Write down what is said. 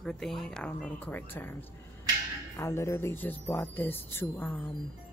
Thing. I don't know the correct terms. I literally just bought this to